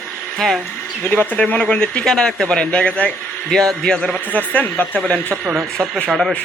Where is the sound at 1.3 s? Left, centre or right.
Centre.